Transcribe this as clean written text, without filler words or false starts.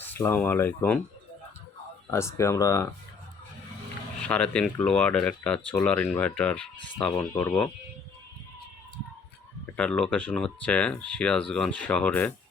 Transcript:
আসসালামু আলাইকুম। আজকে আমরা 3.5 কিলোওয়াটের একটা সোলার ইনভার্টার স্থাপন করব। এটার লোকেশন হচ্ছে সিরাজগঞ্জ শহরে।